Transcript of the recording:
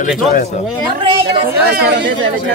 No.